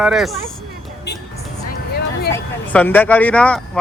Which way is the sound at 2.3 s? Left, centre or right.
Centre.